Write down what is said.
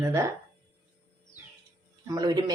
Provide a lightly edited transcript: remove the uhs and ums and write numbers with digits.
നമ്മളൊരു.